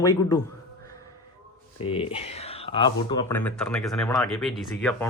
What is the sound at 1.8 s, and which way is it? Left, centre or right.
Speech, centre.